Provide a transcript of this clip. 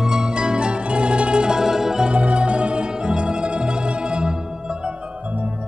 (no speech)